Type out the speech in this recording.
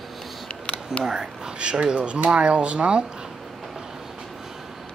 All right, show you those miles now.